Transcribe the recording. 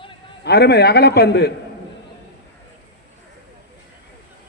அருமை அகலப்பந்து.